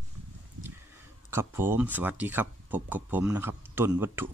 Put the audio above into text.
ครับผม สวัสดีครับ พบกับผมนะครับ ต้นวัตถุ